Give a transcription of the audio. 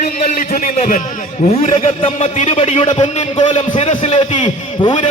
എഴുന്നള്ളിച്ചു നിന്നവൻ. ഊരകത്തമ്മ തിരുവടിയുടെ പൊന്നിൻ കോലം ശിരസിലേറ്റി പൂര.